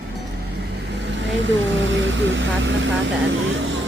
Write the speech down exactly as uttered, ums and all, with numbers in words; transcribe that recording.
ให้ดูวิวทิวทัศน์นะคะ แต่อันนี้